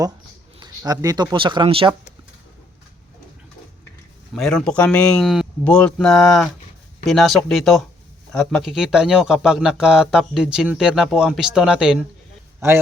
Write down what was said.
At dito po sa crankshaft, mayroon po kaming bolt na pinasok dito. At makikita nyo kapag naka top dead center na po ang piston natin, ay